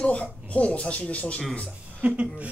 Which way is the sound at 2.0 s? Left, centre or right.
Right.